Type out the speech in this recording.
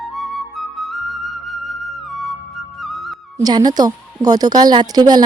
জানো তো, গতকাল রাত্রিবেলা।